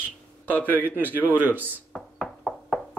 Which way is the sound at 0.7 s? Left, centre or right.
Right.